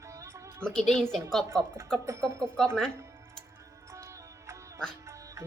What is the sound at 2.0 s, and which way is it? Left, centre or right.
Music, right.